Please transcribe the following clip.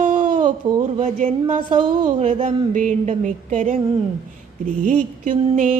പൂർവജന്മ സൗഹൃദം വീണ്ടും ഇക്കരം ഗ്രഹിക്കുന്നേ.